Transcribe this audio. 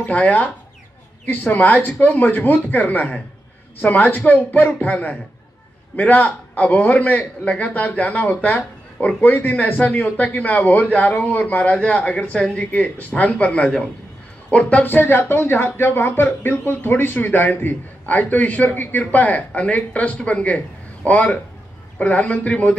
उठाया कि समाज को मजबूत करना है, समाज को ऊपर उठाना है। मेरा अबोहर में लगातार जाना होता है और कोई दिन ऐसा नहीं होता कि मैं अबोहर जा रहा हूं और महाराजा अग्रसेन जी के स्थान पर ना जाऊं। और तब से जाता हूं जहां जब वहां पर बिल्कुल थोड़ी सुविधाएं थी। आज तो ईश्वर की कृपा है, अनेक ट्रस्ट बन गए और प्रधानमंत्री मोदी।